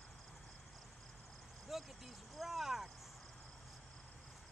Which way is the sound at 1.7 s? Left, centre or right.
Centre.